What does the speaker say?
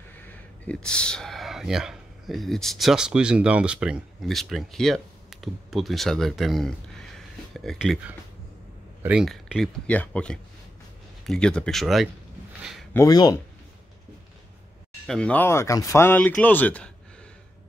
It's just squeezing down the spring, this spring here, to put inside the retaining clip, ring, clip, yeah, okay. You get the picture, right? Moving on. And now I can finally close it.